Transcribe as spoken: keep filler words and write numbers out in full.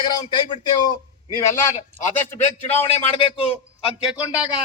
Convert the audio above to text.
ಅವ್ನ ಕೈ ಬಿಡ್ತೇವು, ನೀವೆಲ್ಲ ಆದಷ್ಟು ಬೇಗ ಚುನಾವಣೆ ಮಾಡ್ಬೇಕು ಅಂತ ಕೇಳ್ಕೊಂಡಾಗ.